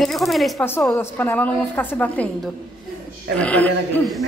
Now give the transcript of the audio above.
Você viu como ele é espaçoso? As panelas não vão ficar se batendo. É, mas panela grande.